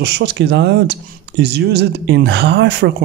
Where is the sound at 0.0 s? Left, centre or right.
Right.